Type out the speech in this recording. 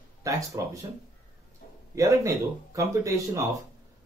Tax provision. ಎರಡನೇದು computation of.